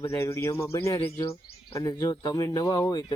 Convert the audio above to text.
બધા વિડીયોમાં બન્યા રહેજો અને જો તમે નવા હોય તો.